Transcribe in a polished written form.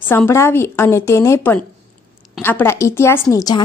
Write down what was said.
સંભળાવી અને તેને પણ આપણા ઇતિહાસની જાણ.